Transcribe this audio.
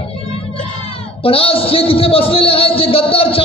पण आज जे तिथे बसलेले आहेत, जे गद्दार.